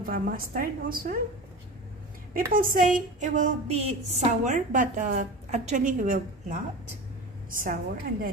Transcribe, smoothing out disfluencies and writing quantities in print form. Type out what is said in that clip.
Mustard also. People say it will be sour, but actually it will not sour. And then